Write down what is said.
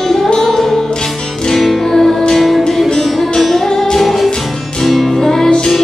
Of vivid colors flashing.